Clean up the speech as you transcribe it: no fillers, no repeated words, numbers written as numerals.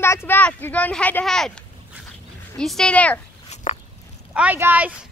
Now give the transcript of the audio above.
Back to back. You're going head to head. You stay there. All right, guys.